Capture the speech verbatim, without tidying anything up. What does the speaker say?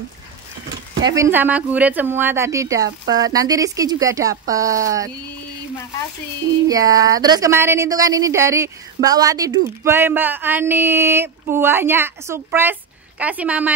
Kevin sama Gurit semua tadi dapat. Nanti Rizky juga dapat. Ih, makasih. Iya, terus kemarin itu kan ini dari Mbak Wati Dubai, Mbak Ani, buahnya surprise kasih mama.